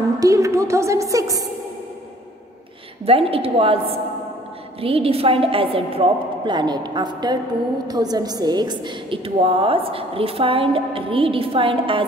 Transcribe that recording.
Until 2006, when it was redefined as a dwarf planet. After 2006, it was redefined as